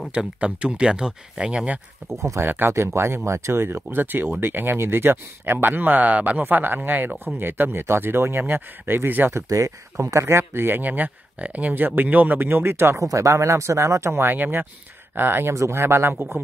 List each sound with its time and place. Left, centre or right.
0.1 s speech: centre
2.1 s speech: right
2.4 s speech: right
9.3 s speech: right
13.0 s speech: right
14.3 s speech: right
15.5 s speech: right